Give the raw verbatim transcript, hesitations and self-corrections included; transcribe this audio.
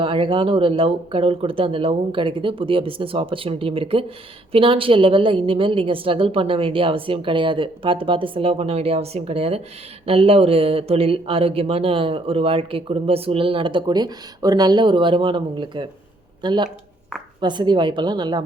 அழகான ஒரு லவ், கடவுள் கொடுத்த அந்த லவ்வும் கிடைக்குது. புதிய பிஸ்னஸ் ஆப்பர்ச்சுனிட்டியும் இருக்குது. ஃபினான்ஷியல் லெவலில் இனிமேல் நீங்கள் ஸ்ட்ரகிள் பண்ண வேண்டிய அவசியம் கிடையாது. பார்த்து பார்த்து செலவு பண்ண வேண்டிய அவசியம் கிடையாது. நல்ல ஒரு தொழில், ஆரோக்கியமான ஒரு வாழ்க்கை, குடும்ப சூழல் நடத்தக்கூடிய ஒரு நல்ல ஒரு வருமானம் உங்களுக்கு, நல்ல வசதி வாய்ப்பெல்லாம் நல்லா.